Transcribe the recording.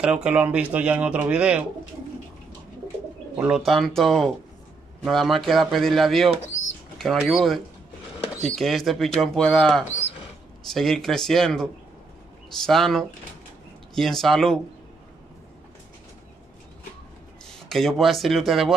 Creo que lo han visto ya en otro video. Por lo tanto, nada más queda pedirle a Dios que nos ayude y que este pichón pueda seguir creciendo sano y en salud. Que yo pueda decirle a ustedes, bueno,